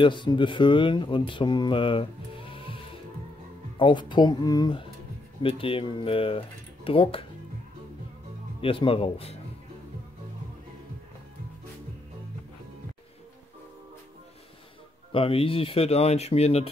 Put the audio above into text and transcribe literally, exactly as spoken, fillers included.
Ersten Befüllen und zum äh, Aufpumpen mit dem äh, Druck erstmal raus. Beim EasyFit einschmieren natürlich.